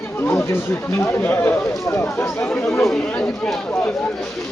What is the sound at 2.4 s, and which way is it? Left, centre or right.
Speech, centre.